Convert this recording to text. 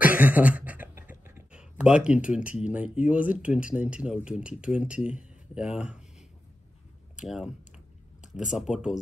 Back in 29, was it 2019 or 2020? Yeah, the support was